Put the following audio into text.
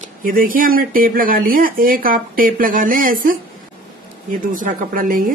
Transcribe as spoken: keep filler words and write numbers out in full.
ये देखिए हमने टेप लगा लिया, एक आप टेप लगा लें ऐसे। ये दूसरा कपड़ा लेंगे।